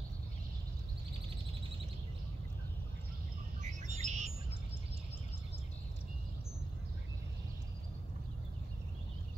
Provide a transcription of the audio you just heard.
(no speech)